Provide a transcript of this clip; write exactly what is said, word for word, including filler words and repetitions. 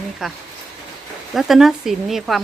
นี่ค่ะ รัตนศิลป์นี่ความ